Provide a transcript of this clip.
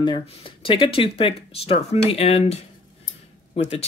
There. Take a toothpick, start from the end with the